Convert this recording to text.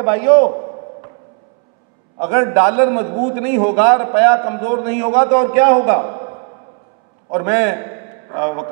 भाइयों, अगर डॉलर मजबूत नहीं होगा, रुपया कमज़ोर नहीं होगा तो और क्या होगा? और मैं।